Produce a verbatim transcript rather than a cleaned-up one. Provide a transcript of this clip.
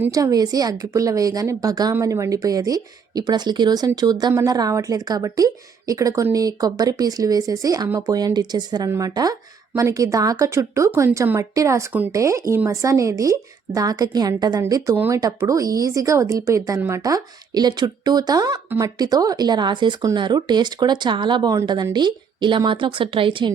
కొంచెం వేసి అగ్గిపుల్ల వేయగానే బగామని మండిపోయేది. ఇప్పుడు అసలు కిరోసిన్ చూద్దామన్నా రావట్లేదు కాబట్టి ఇక్కడ కొన్ని కొబ్బరి పీసులు వేసేసి అమ్మ పోయండి ఇచ్చేసారనమాట. మనకి దాక చుట్టూ కొంచెం మట్టి రాసుకుంటే ఈ మస అనేది దాకకి అంటదండి. తోమేటప్పుడు ఈజీగా వదిలిపోయిద్ది అనమాట. ఇలా చుట్టూతా మట్టితో ఇలా రాసేసుకున్నారు. టేస్ట్ కూడా చాలా బాగుంటుందండి. ఇలా మాత్రం ఒకసారి ట్రై చేయండి.